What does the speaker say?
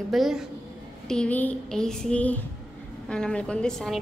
Table, TV, AC, நம்மளுக்கு வந்து.